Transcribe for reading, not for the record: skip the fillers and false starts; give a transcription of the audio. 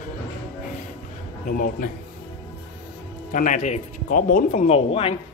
Lầu 1 này. Căn này thì có 4 phòng ngủ anh.